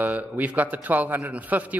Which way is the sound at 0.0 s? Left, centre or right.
Right.